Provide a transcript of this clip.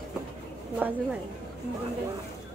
मा जुमाय? नुगोन दे।